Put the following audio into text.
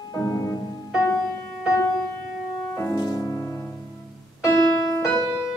(no speech)